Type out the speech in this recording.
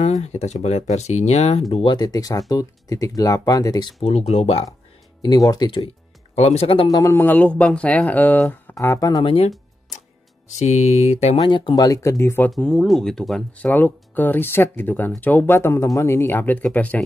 Kita coba lihat versinya 2.1.8.10 global. Ini worth it cuy. Kalau misalkan teman-teman mengeluh, bang saya apa namanya, si temanya kembali ke default mulu gitu kan, selalu ke reset gitu kan. Coba teman-teman ini update ke versi yang